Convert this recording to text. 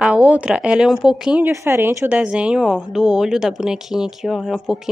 A outra, ela é um pouquinho diferente o desenho, ó, do olho da bonequinha aqui, ó, é um pouquinho.